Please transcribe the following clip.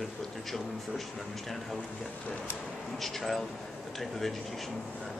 Put their children first and understand how we can get each child the type of education.